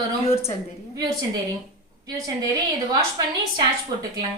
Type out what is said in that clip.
வரும். Pure Chanderi. Pure Chanderi, pure Chanderi. இது wash பண்ணி ஸ்டார்ச் போட்டுக்கலாம்.